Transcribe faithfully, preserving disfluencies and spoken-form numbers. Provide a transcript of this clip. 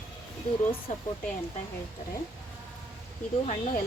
ಇದು ರೋಸ್ ಸಪೋಟೆ ಅಂತ ಹೇಳ್ತಾರೆ. ಇದು ಹಣ್ಣು.